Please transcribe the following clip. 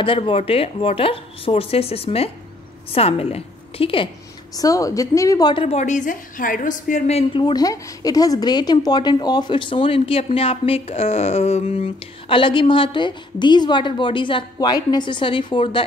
Other water sources इसमें शामिल हैं, ठीक है। सो जितनी भी वाटर बॉडीज़ हैं हाइड्रोस्फीयर में इंक्लूड है। It has great important of its own, इनकी अपने आप में एक अलग ही महत्व है। These water bodies are quite necessary for the